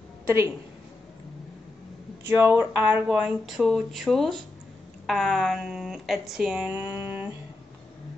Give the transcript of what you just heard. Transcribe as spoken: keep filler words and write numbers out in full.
Three. You are going to choose an exit.